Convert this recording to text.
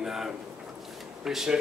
Research.